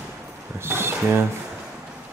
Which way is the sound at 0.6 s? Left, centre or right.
Right.